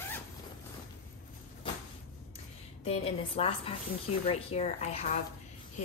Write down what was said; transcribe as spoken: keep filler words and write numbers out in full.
Then in this last packing cube right here, I have